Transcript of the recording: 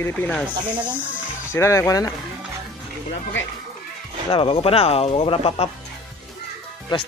Pilipinas. Sila na kuha na. Wala pa kay. Wala pa, bago pa na pop up. Plus.